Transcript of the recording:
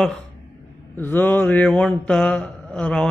زه ریوند ته روان.